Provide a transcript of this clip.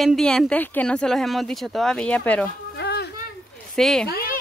Pendientes que no se los hemos dicho todavía, pero sí.